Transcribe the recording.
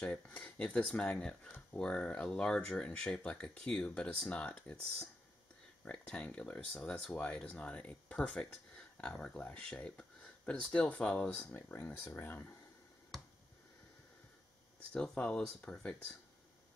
Shape if this magnet were a larger and shaped like a cube, but it's not. It's rectangular, so that's why it is not a perfect hourglass shape. But it still follows, let me bring this around. It still follows the perfect